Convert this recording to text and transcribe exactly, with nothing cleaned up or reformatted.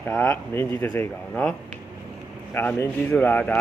ဒါမင်းကြီးတံဆိပ်ကောင်နော်ဒါမင်းကြီးဆိုတာဒါ။